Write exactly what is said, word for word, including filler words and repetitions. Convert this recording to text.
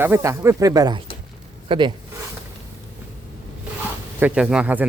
А ви так, ви прибирайте. Ходи. Тьотя з магазину.